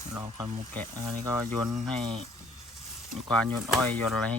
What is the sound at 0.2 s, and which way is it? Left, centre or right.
Speech, centre.